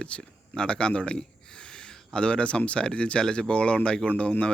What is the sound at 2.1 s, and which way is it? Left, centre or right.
Speech, centre.